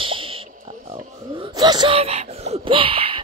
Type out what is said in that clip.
Uh-oh. The server!